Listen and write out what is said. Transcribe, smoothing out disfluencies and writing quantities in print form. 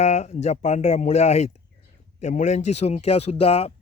ज्या पांढऱ्या मुळ्या आहेत त्या मुळ्यांची संख्यासुद्धा.